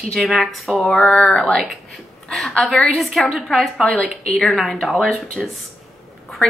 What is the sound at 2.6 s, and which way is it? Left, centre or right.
Speech, centre.